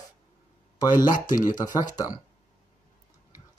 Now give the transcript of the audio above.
by letting it affect them.